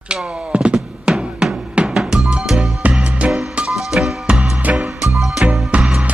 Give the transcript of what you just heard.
To.